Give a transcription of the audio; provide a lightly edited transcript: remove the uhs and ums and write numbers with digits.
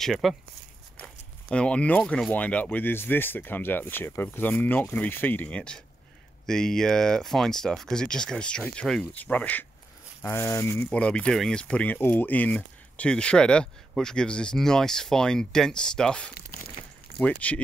Chipper. And then what I'm not going to wind up with is this that comes out the chipper, because I'm not going to be feeding it the fine stuff, because it just goes straight through. It's rubbish. What I'll be doing is putting it all in to the shredder, which gives us this nice, fine, dense stuff, which